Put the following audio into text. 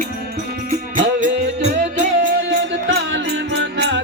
હવે જોજો યોગ તાલીમના.